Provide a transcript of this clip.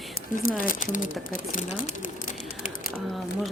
Не знаю, чому така ціна.